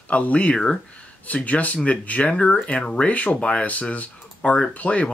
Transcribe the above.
A leader, suggesting that gender and racial biases are at play.